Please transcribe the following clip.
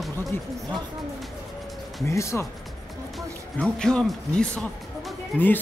Burada değil. Ah. Melisa. Yok ya, Nisa. Nisa.